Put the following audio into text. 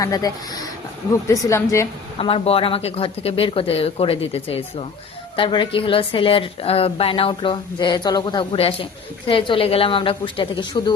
ঠান্ডাতে ভুগতেছিলাম যে আমার বর আমাকে ঘর থেকে বের করে দিতে চেয়েছিল। তারপরে কি হলো, ছেলের বায়না উঠলো যে চলো কোথাও ঘুরে আসি। সে চলে গেলাম আমরা কুষ্টিয়া থেকে শুধু।